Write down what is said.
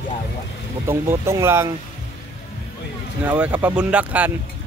Butong-butong lang. Nga way kapabundakan.